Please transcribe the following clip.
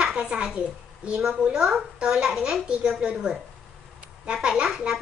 Tolakkan sahaja. 50 tolak dengan 32. Dapatlah.